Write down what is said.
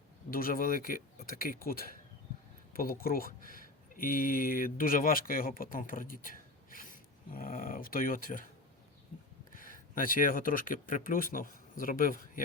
Дуже великий отакий кут, полукруг. І дуже важко його потім продіти в той отвір. Значить, я його трошки приплюснув, зробив.